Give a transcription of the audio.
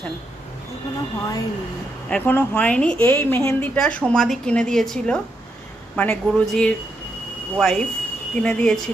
এখনো হয়নি। এখনো হয়নি। এই মেহেন্দিটা সমাধি কিনে দিয়েছিল, মানে গুরুজির ওয়াইফ কিনে দিয়েছিল।